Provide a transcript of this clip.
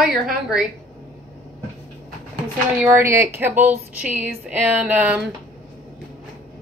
You're hungry. Considering you already ate kibbles, cheese, and